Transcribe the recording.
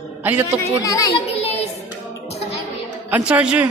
Ani na tukod. Ang charger.